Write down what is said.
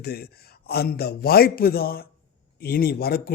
அந்த வாய்ப்பு தான் இனி வரக்கூடிய.